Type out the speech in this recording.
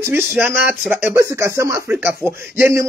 Tumi sua na atra ɛbɛ sikasɛm. Afrikafoɔ yɛnim.